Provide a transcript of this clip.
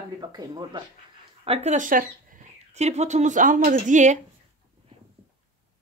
Bir bakayım orada. Arkadaşlar, tripodumuz almadı diye.